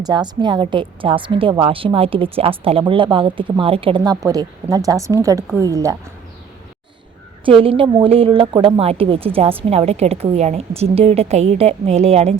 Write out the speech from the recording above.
Jasmine ആകട്ടെ ജാസ്മിന്റെ വാശി മാറ്റിവെച്ച് ആ സ്ഥലമുള്ള ഭാഗത്തേക്ക് മാറിക്കിടന്നാൽ പോരെ. എന്നാൽ ജാസ്മിൻ കിടക്കുകയില്ല. ജയിലിന്റെ മൂലയിലുള്ള കുടം മാറ്റിവെച്ച് ജാസ്മിൻ അവിടെ കിടക്കുകയാണ്. ജിന്റോയുടെ കൈയുടെ മേലെയാണ്.